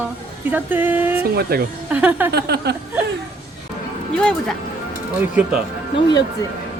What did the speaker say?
디저트. 성공했다 이거. 이거 해보자. 아, 이거 귀엽다. 너무 귀엽지?